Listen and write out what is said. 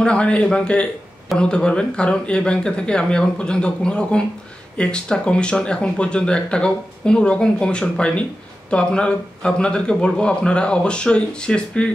মনে হয় না এই ব্যাংকে হতে পারবেন, কারণ এই ব্যাংকে থেকে আমি এখন পর্যন্ত কোনো রকম এক্সট্রা কমিশন এখন পর্যন্ত এক টাকাও কোনো রকম কমিশন পাইনি। তো আপনাদেরকে বলবো, আপনারা অবশ্যই সিএসপি।